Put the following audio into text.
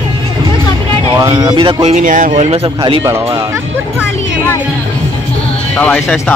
और अभी तक कोई भी नहीं आया, हॉल में सब खाली पड़ा हुआ है यार, सब कुछ खाली है भाई, सब आहिस्ता आहिस्ता।